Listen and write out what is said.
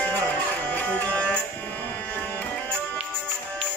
(no speech)